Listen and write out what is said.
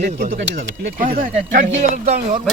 কিন্তু কেটে যাবে, প্লেট কেটে যাবে। কাটিয়ে গেলে তো আমি।